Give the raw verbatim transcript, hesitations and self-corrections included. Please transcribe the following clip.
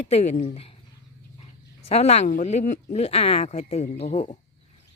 ตื่น เช้าหลังบ่หรือหรืออาคอยตื่นบ่ฮู้